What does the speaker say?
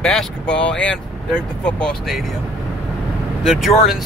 Basketball, and there's the football stadium. The Jordan